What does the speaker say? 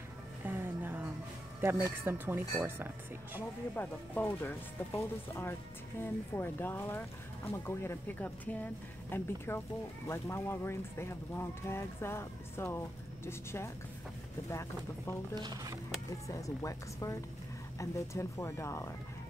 And that makes them 24 cents each. I'm over here by the folders. The folders are 10 for $1. I'm gonna go ahead and pick up 10 and be careful. Like my Walgreens, they have the wrong tags up. So just check the back of the folder. It says Wexford and they're 10 for $1.